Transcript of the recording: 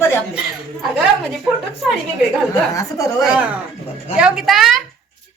अगं, म्हणजे फोटोत साडी वेगळी घाल गं. असं करू होय. हा. योगिता.